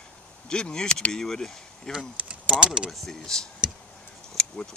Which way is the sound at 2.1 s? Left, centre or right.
Right.